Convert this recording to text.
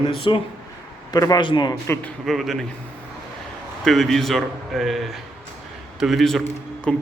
Внизу. Переважно тут виведений телевізор.